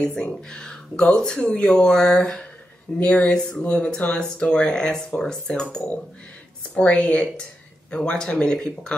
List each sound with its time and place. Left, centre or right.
0.0 s speech: centre